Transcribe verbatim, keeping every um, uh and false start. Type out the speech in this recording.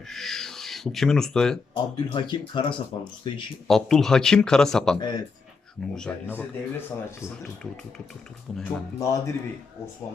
Şu kimin usta? Abdülhakim Karasapan usta işi. Abdülhakim Karasapan. Evet. Şunun güzelliğine bak. Kendisi devlet sanatçısıdır. Dur dur dur dur dur dur dur. Bunu hemen. Çok nadir bir Osmanlı.